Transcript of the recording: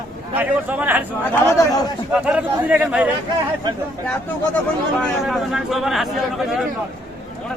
জবানে হাসি। কথাটা তো বুঝি না কেন ভাই? এত কথা কোন জবানে হাসি।